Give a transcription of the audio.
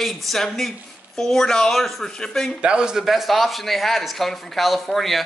Paid $74 for shipping? That was the best option they had. It's coming from California.